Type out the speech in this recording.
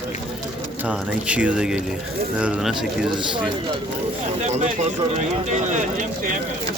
Tane 200'e geliyor. Dördüne 800 istiyor. Balık pazarı.